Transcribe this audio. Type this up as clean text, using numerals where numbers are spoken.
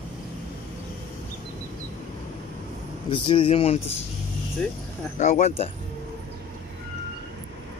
Los chiles bien bonitos. ¿Sí? Aguanta.